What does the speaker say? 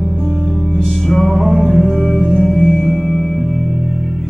You're stronger than me.